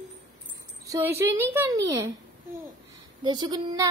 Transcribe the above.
सोई सोई नहीं करनी है। दर्शकों।